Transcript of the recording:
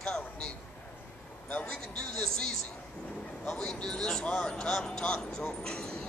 Coward neither. Now we can do this easy, or we can do this hard. Time for talking's over.